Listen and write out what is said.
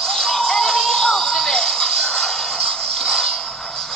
Enemy ultimate.